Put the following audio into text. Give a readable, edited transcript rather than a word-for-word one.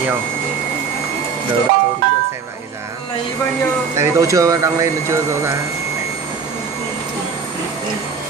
Nhiêu? Đợi tôi tí tôi xem lại cái giá. Lấy bao nhiêu? Tại vì tôi chưa đăng lên, chưa rõ giá.